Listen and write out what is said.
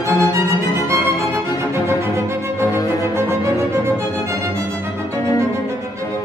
(no speech)